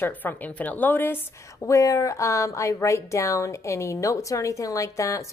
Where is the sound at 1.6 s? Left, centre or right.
Left.